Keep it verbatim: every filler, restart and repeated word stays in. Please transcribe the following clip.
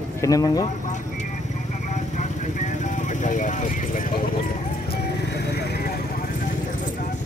किन्ने मंगे?